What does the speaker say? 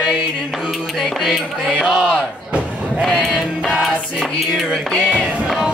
And who they think they are. And I sit here again.